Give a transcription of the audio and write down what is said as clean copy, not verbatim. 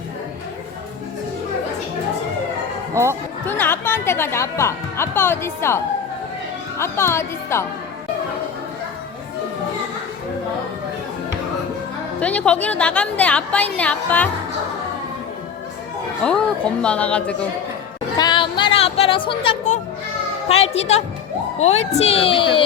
어? 도나 아빠한테 가자, 아빠. 아빠 어딨어? 아빠 어딨어? 도니 거기로 나가면 돼. 아빠 있네, 아빠. 어우, 겁 많아가지고. 자, 엄마랑 아빠랑 손잡고 발 디뎌. 옳지.